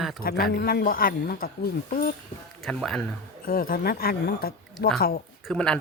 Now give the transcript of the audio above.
คันมันบ่อั้นมันก็วิ่งปื๊ด คันบ่อั้นเนาะ เออ คันมันอั้นมันก็บ่เข้า คือมันอั้น